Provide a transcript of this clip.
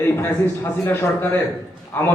এই ফ্যাসিস্ট হাসিনা সরকারের আমল।